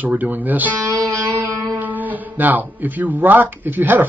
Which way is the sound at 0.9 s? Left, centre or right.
Right.